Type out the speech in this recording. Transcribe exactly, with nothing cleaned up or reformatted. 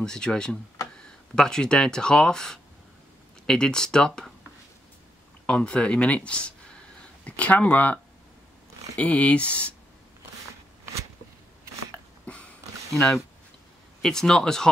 The situation. The battery's down to half. It did stop on thirty minutes. The camera is, you know, it's not as hot.